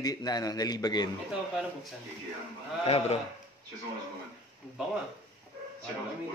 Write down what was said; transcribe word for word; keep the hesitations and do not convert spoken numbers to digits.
Na ano, nalibagin. Ito, paano buksan? Ano, bro? Ang bango ah. Parang amoy.